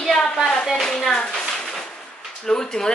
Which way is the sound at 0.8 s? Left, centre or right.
Centre.